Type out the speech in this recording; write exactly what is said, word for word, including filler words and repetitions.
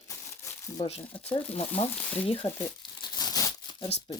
Боже, а це мав приїхати розпилювач.